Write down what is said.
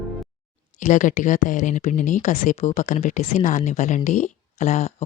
ఇలా గట్టిగా తయారైన పిండిని కాసేపు పక్కన పెట్టేసి నాననివ్వాలండి. అలా.